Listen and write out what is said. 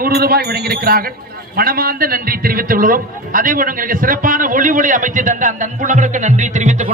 100 ரூபாய் வழங்கியிருக்கிறார்கள். மனமார்ந்த நன்றி தெரிவித்துக் கொள்கிறோம். அதே போல உங்களுக்கு சிறப்பான ஒளி ஒளி அமைத்து தந்த அந்த அன்புள்ளவர்களுக்கு நன்றி தெரிவித்துக்.